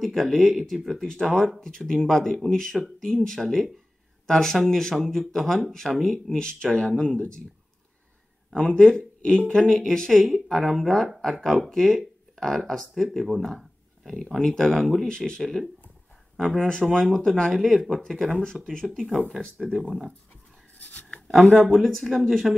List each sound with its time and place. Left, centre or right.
0.0 s speech: centre
1.6 s speech: centre
8.6 s speech: centre
17.8 s speech: centre
18.1 s speech: centre
18.9 s speech: centre
20.9 s speech: left
21.7 s speech: centre